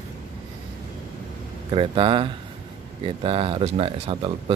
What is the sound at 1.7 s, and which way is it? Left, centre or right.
Speech, right.